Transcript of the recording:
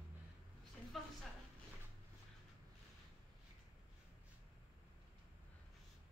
先放下来。